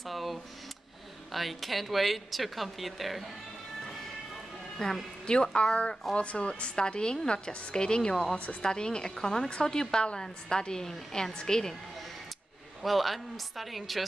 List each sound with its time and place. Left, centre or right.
0.0 s speech: centre
4.8 s a woman's voice: centre
12.8 s speech: centre